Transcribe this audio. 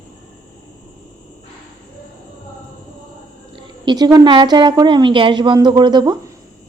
কিছুক্ষণ নাড়াচাড়া করে আমি গ্যাস বন্ধ করে দেবো।